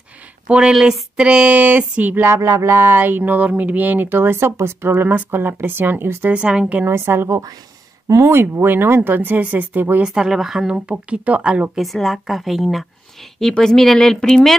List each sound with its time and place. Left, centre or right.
0.5 s speech: right
2.3 s a sound: right
2.9 s speech: right
6.3 s speech: right
6.9 s a woman's voice: right
8.6 s speech: right
10.0 s speech: centre
10.7 s speech: right
11.8 s a woman's voice: centre
13.4 s speech: centre